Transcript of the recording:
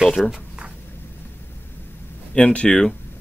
Filter into